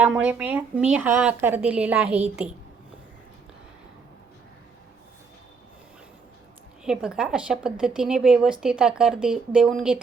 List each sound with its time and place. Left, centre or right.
0.3 s a woman's voice: centre
6.8 s a woman's voice: centre